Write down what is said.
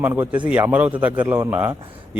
మనకు వచ్చేసి ఈ అమరావతి దగ్గరలో ఉన్న ఈ